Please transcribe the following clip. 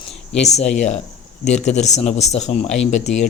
ஏசாயா தீர்க்கதரிசன புஸ்தகம் 58.